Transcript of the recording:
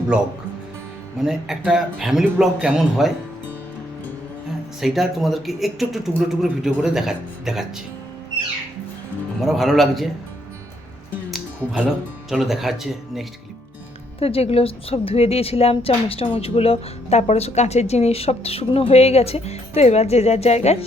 Blog, মানে একটা family blog কেমন হয়, হ্যাঁ, সেইটা তোমাদেরকে একটু একটু টুকরো টুকরো ভিডিও করে দেখাচ্ছি। আমারও ভালো লাগছে, খুব ভালো। চলো দেখা হচ্ছে নেক্সট ক্লিপ। তো যেগুলো সব ধুয়ে দিয়েছিলাম, চামচ টামচগুলো, তারপরে সব কাঁচের জিনিস সব তো শুকনো হয়ে গেছে। তো এবার যে যার জায়গায়।